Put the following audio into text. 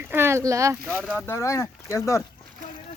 আল্লাহ। ধর ধর ধর, হয় না, ক্যাচ ধর।